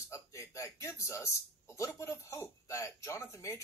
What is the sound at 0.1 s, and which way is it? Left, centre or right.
Speech, left.